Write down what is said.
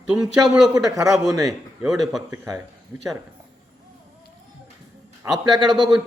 तुमच्यामुळं कुठं खराब होऊ नये एवढे फक्त काय विचार करा. आपल्याकडे बघून.